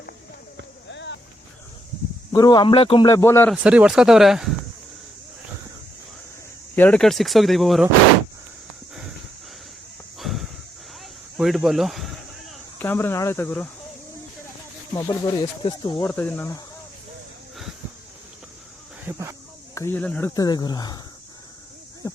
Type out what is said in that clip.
ಗುರು, ಅಂಬ್ಳೆ Kumble bowler ಸರಿ ಹೊಡ್ಸ್ಕೊತವ್ರೆ. ಎರಡು ಕಡೆ ಸಿಕ್ಸ್ ಹೋಗಿದೆ ಈ over. White Balu. Camera ನಾಳೆ ಗುರು. ಮೊಬೈಲ್ ಬರೋ ಎಷ್ಟು ಎಷ್ಟು ಓಡ್ತಾ ಇದೀನಿ ನಾನು. ಯಪ್ಪ, ಕೈಯೆಲ್ಲ ನಡುಗ್ತದೆ ಗುರು.